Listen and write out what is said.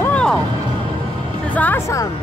Cool. This is awesome.